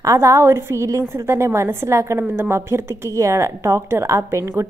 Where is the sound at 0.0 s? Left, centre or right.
Right.